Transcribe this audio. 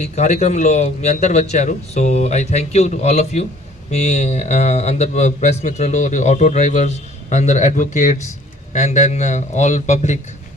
ఈ కార్యక్రమంలో మీ అందరు వచ్చారు. So I thank you to all of you. మీ అందరు ప్రెస్ మిత్రులు, ఆటో డ్రైవర్స్, అందరు advocates and then all public.